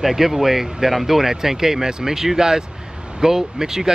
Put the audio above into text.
That giveaway that I'm doing at 10K, man. So make sure you guys